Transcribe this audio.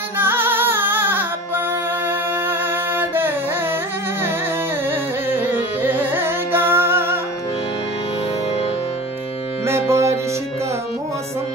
ना पड़ेगा। मैं बारिश का मौसम।